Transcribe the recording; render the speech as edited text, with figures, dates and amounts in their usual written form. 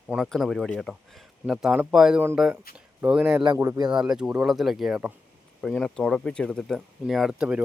ഉണക്കുന്ന പരിപാടി കേട്ടോ. പിന്നെ തണുപ്പായതുകൊണ്ട് ഡോഗിനെ എല്ലാം കുളിപ്പിക്കുന്നത് നല്ല ചൂടുവെള്ളത്തിലൊക്കെയാണ് കേട്ടോ. അപ്പോൾ ഇങ്ങനെ തുടപ്പിച്ചെടുത്തിട്ട് ഇനി അടുത്ത പരിപാടി.